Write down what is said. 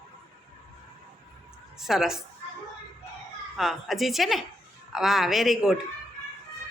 સરસ. હા, હજી છે ને? વાહ, વેરી ગુડ.